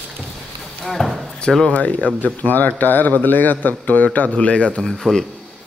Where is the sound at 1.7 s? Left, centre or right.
Left.